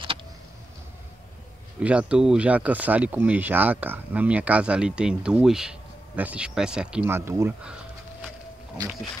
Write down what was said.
Eu já tô já cansado de comer jaca. Na minha casa ali tem duas dessa espécie aqui madura. Como vocês